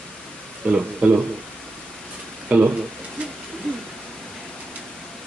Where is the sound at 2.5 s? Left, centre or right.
Right.